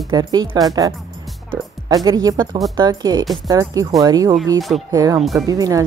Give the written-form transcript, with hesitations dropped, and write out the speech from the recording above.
घर पे ही काटा। तो अगर ये पता होता कि इस तरह की ख्वारी होगी तो फिर हम कभी भी ना।